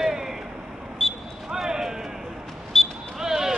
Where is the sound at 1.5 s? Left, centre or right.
Centre.